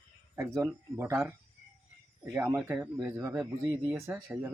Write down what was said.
একজন ভোটার, একে আমাকে যেভাবে বুঝিয়ে দিয়েছে সেইভাবে।